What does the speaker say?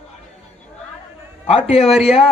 ஆட்டிய வரியா?